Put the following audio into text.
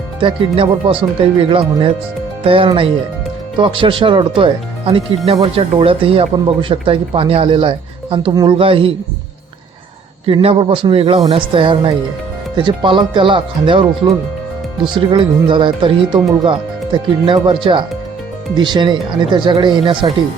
त्या किडनॅपरपासून काही वेगळा होण्यास तयार नाही आहे. तो अक्षरशः रडतोय आणि किडनॅपरच्या डोळ्यातही आपण बघू शकता की पाणी आलेलं आहे आणि तो मुलगाही किडनॅपरपासून वेगळा होण्यास तयार नाही आहे. त्याचे पालक त्याला खांद्यावर उचलून दुसरीकडे घेऊन जात आहे, तरीही तो मुलगा त्या किडनॅपरच्या दिशेने आणि त्याच्याकडे येण्यासाठी.